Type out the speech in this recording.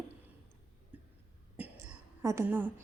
ಅದನ್ನು.